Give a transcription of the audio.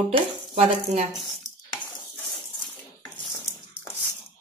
போட்டு வதக்குங்க.